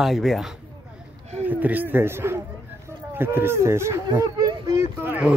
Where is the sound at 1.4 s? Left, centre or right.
Right.